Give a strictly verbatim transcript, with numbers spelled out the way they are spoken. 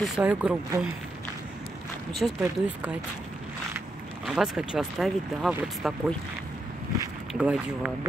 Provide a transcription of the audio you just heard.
Свою группу. Сейчас пойду искать. А вас хочу оставить, да, вот с такой гладью воды.